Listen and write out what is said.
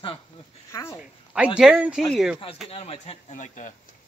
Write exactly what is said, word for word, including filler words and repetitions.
How? I, I guarantee you. I was, I was getting out of my tent and like the.